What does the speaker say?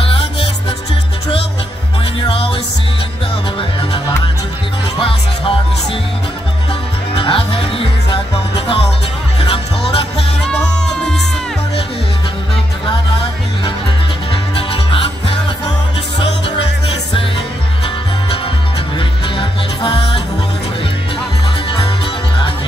I guess that's just the trouble when you're always seeing double and the lines are getting twice as hard to see. I've had years I don't recall, and I'm told I had a ball. Somebody did look a lot like me. I'm California sober, as they say, and lately I can't find no other way. I can't.